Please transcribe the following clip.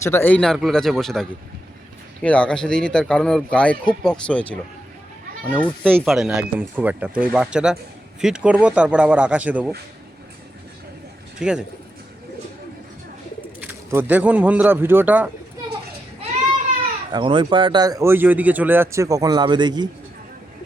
সেটা এই নারকেল গাছে বসে থাকি, ঠিক আছে। আকাশে দিইনি, তার কারণ ওর গায়ে খুব পক্স হয়েছিল, মানে উঠতেই পারে না একদম খুব একটা। তো ওই বাচ্চাটা ফিট করব, তারপর আবার আকাশে দেবো, ঠিক আছে। তো দেখুন বন্ধুরা ভিডিওটা। এখন ওই পায়রাটা ওই যে ওইদিকে চলে যাচ্ছে, কখন লাভে দেখি।